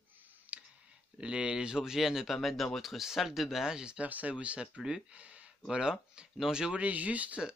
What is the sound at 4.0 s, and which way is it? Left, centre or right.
Speech, right.